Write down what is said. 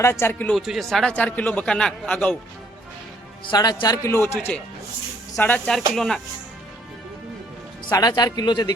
4.5 kilo ઓછું છે. 4.5 kilo બકા નાખ. અગાઉ 4.5 કિલો ઓછું છે. 4.5 કિલો નાખ. 4.5 કિલો છે.